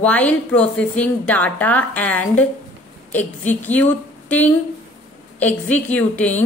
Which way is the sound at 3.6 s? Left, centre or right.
Centre.